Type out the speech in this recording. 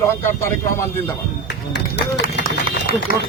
অহংকার তারেক রহমান জিন্দাবাদ।